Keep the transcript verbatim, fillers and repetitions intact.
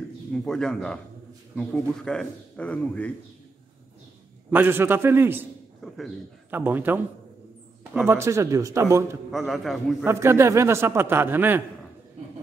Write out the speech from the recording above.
Não pode andar. Não for buscar, ela não veio. Mas o senhor está feliz? Estou feliz. Tá bom, então. Louvado seja Deus. Tá bom, então. Falar tá ruim. Vai ficar devendo a sapatada, né?